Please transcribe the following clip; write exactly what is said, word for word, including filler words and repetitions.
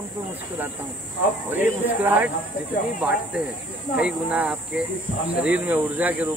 पे मुस्कुराता हूँ और ये मुस्कुराहट जितनी बांटते हैं कई गुना आपके शरीर में ऊर्जा के रूप।